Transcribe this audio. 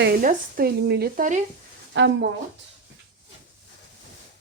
Стиль мілітарі, Емот.